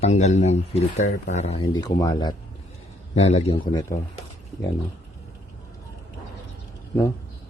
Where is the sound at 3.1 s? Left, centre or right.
Left.